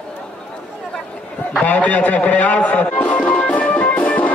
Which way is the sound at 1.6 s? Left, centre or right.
Left.